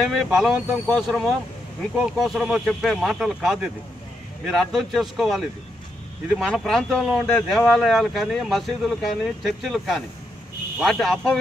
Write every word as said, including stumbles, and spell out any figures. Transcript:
ఏమి బలవంతం కోసమో ఇంకో కోసమో చెప్పే మాటలు కాదు ఇది. మీరు అర్థం చేసుకోవాలి. ఇది ఇది మన ప్రాంతంలో ఉండే దేవాలయాలు కానీ, మసీదులు కానీ, చర్చిలు కానీ వాటి అప.